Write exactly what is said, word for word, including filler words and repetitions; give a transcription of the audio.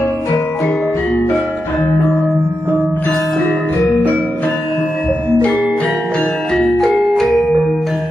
(no speech)